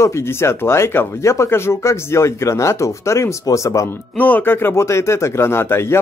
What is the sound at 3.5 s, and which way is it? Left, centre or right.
Speech, left.